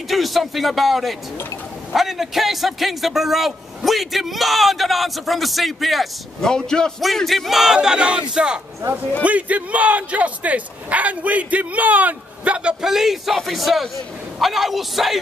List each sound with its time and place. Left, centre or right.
0.1 s a man's voice: centre